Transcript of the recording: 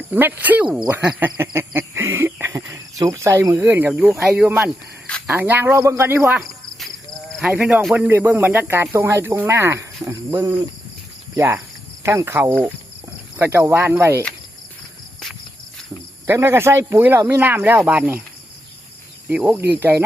แม็กซิว สูบใส่มืออื่นกับอยู่ไผอยู่มัน ย่างรอเบิ่งก่อนดีกว่า ให้พี่น้องเพิ่นได้เบิ่งบรรยากาศทุ่งไฮ่ทุ่งนา เบิ่ง อย่า ทั้งเขา เขาเจ้าหว่านไว้ จังได๋ก็ใส่ปุ๋ยแล้ว มีน้ำแล้วบาดนี้ ดีอกดีใจ